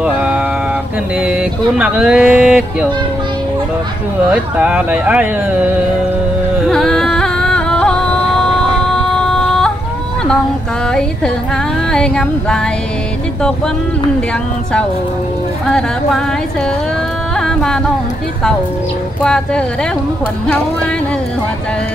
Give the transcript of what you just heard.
ꞌcứn đi ꞌcốn ꞌmặc ới, kiẻo đo ꞌchu ới ta đảy ải ơi. ꞌNọng ꞌcọ ꞌí thửng ải ngắm lai, ꞌchí tốc ꞌquán điêng sau, ꞌmá đa ꞌquái ꞌsớ, ꞌmá ꞌnọng ꞌchí tảu, ꞌquá ꞌchớ đé hún khuôn ꞌháu ải ꞌnớ hua chaư